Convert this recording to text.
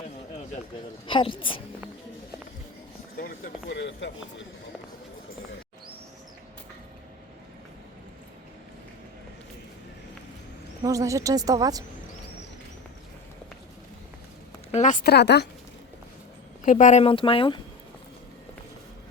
Herc. Można się częstować. La Strada. Chyba remont mają.